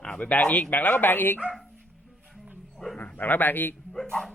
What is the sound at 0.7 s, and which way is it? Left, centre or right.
Speech, left.